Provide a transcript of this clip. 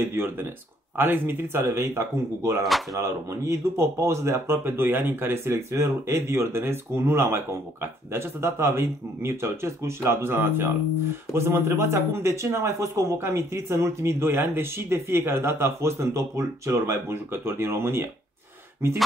Edi Iordănescu. Alex Mitriță a revenit acum cu gol la Naționala României după o pauză de aproape 2 ani în care selecționerul Edi Iordănescu nu l-a mai convocat. De această dată a venit Mircea Lucescu și l-a dus la Națională. O să mă întrebați acum de ce n-a mai fost convocat Mitriță în ultimii 2 ani, deși de fiecare dată a fost în topul celor mai buni jucători din România. Mitriță